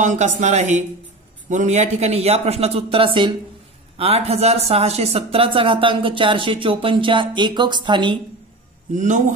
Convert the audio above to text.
अंक असणार आहे. म्हणून या ठिकाणी या प्रश्नाचं उत्तर असेल 8617चा घातांक 454च्या एकक स्थानी 9.